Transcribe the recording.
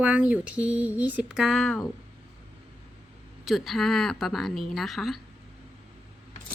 ว้างอยู่ที่ 29.5 ประมาณนี้นะคะ